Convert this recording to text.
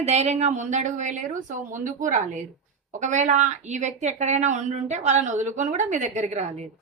ధైర్యంగా ముందడుగు వేయలేరు. సో ముందుకు రాలేరు. ఒకవేళ ఈ వ్యక్తి ఎక్కడైనా ఉండుంటే వాళ్ళని వదులుకొని కూడా మీ దగ్గరికి రాలేరు.